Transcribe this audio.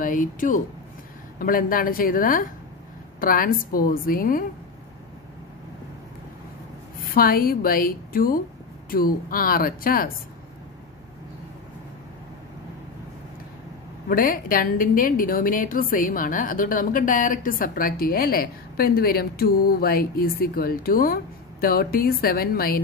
By 2. നമ്മൾ എന്താണ് ചെയ്തത്? Transposing 5 by 2 to RHS. ഇവിടെ രണ്ടിന്റെയും ഡിനോമിനേറ്റർ സെയിം ആണ്, അതുകൊണ്ട് നമുക്ക് ഡയറക്റ്റ് സബ്ട്രാക്ട് ചെയ്യാം അല്ലേ? അപ്പൊ എന്ത് വരും? 2y is equal to 37.